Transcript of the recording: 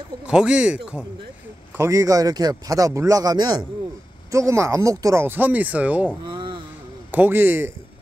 거기가 이렇게 바다 물 나가면 조그만 안목도라고 섬이 있어요. 거기.